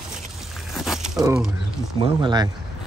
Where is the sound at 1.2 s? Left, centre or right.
Centre.